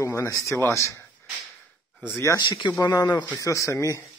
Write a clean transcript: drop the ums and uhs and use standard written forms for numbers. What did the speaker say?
У мене стілаж з ящиків бананових, ось самі.